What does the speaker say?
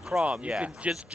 Chrom. You can just